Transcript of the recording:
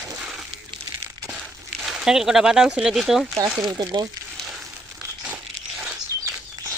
শাকিল কটা বাদাম ছিল দিত তারা ভিতর দিয়ে।